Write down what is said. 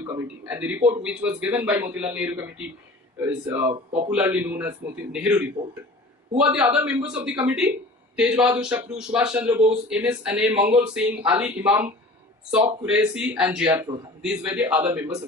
Committee. And the report which was given by Motilal Nehru Committee is popularly known as Nehru Report. Who are the other members of the committee? Tej Bahadur Sapru, Subhash Chandra Bose, MS Aney, Mangal Singh, Ali Imam, Sob Qureshi and J.R. Pradhan. These were the other members of